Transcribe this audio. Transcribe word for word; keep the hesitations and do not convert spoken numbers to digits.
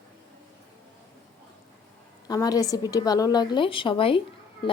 আমার রেসিপিটি ভালো লাগলে সবাই।